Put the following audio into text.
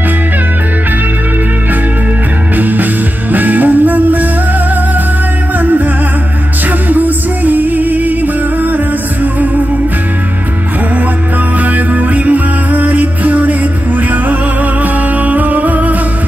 이 못난 날 만나 참 고생이 많았소. 고왔던 얼굴이 많이 변했구려.